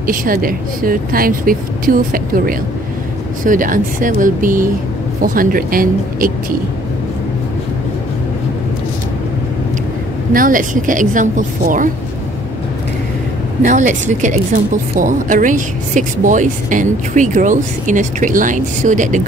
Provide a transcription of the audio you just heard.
Each other. So times with 2 factorial. So the answer will be 480. Now let's look at example 4. Now let's look at example 4. Arrange 6 boys and 3 girls in a straight line so that the